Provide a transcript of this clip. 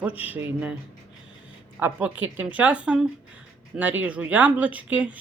Почине. А поки тим часом наріжу яблучки.